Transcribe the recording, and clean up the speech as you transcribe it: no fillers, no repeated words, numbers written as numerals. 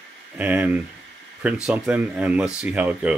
And print something and let's see how it goes.